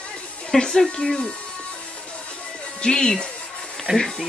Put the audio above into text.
They're so cute. Jeez. I didn't see.